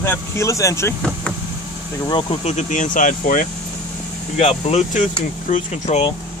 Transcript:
Have keyless entry. Take a real quick look at the inside for you. You've got Bluetooth and cruise control.